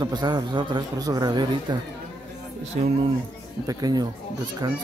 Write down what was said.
A empezar a rezar otra vez, por eso grabé ahorita. Hice un pequeño descanso.